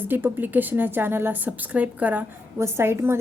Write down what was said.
SD publication या चॅनलला subscribe करा व साईडमध्ये.